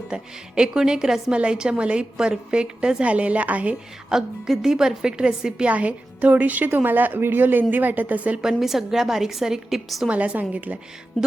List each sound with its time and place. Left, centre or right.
0.1 s a woman's voice: centre
4.1 s a woman's voice: centre
5.6 s a woman's voice: right
8.6 s a woman's voice: centre
10.1 s a woman's voice: right